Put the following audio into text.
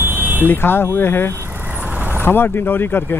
लिखाए हुए है हमर डिंडौरी करके।